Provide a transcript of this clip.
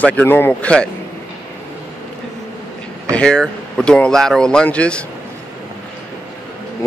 Like your normal cut. And here we're doing lateral lunges.